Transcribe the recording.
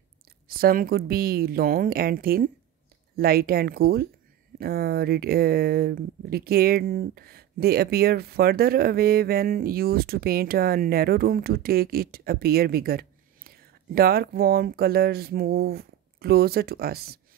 Some could be long and thin, light and cool. Recade, they appear further away when used to paint a narrow room to take it appear bigger. Dark warm colors move closer to us.